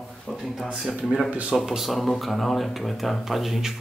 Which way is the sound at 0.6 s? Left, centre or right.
Centre.